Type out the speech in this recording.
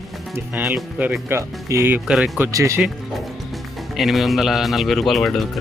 ఈ ఫ్యాన్లు ఒక్క రెక్క, ఈ ఒక్క రెక్క వచ్చేసి 840 రూపాయలు పడ్డది. ఒక.